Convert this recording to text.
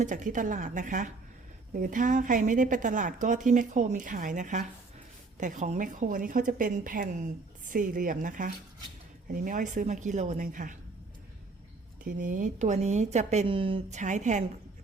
จากที่ตลาดนะคะ หรือถ้าใครไม่ได้ไปตลาดก็ที่แมคโครมีขายนะคะ แต่ของแมคโครนี่เขาจะเป็นแผ่นสี่เหลี่ยมนะคะ อันนี้แม่อ้อยซื้อมากิโลนึงค่ะ ทีนี้ตัวนี้จะเป็นใช้แทน